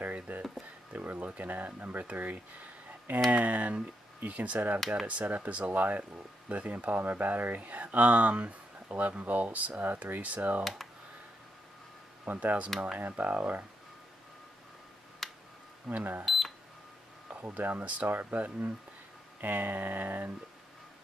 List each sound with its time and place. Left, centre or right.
0.0 s speech: right
4.7 s speech: centre
5.0 s speech: right
10.6 s speech: centre
12.3 s speech: right
15.2 s a sound: centre
15.9 s speech: right
16.3 s cash register: centre
17.3 s speech: right